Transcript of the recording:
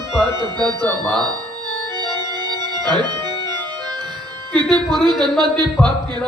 पाच चपलाचा मा काय किती पूर्वी जन्मात मी पाप केला.